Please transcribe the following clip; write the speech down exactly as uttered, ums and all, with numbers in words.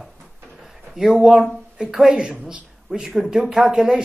You want equations which you can do calculations.